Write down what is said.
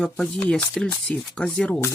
Подія стрільців, козірогів.